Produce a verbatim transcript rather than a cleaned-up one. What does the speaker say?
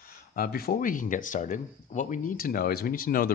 Uh, before we can get started, what we need to know is we need to know the